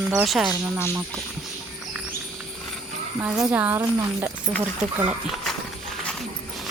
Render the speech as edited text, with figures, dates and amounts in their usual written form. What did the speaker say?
സന്തോഷമായിരുന്നു നമുക്ക്. മഴ ചാറുന്നുണ്ട് സുഹൃത്തുക്കളെ.